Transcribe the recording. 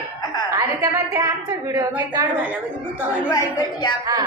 आणि त्या म्हणते आमचा व्हिडिओ काढू. बाई कशी आपली.